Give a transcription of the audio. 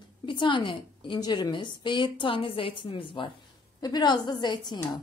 Bir tane incirimiz ve 7 tane zeytinimiz var. Ve biraz da zeytinyağı.